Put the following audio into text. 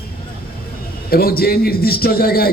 এবং যে নির্দিষ্ট জায়গায়।